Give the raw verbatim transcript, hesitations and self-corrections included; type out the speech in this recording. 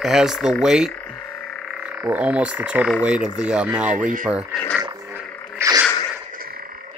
It has the weight, or almost the total weight of the uh, Mal Reaper.